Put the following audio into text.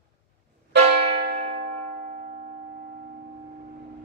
(no speech)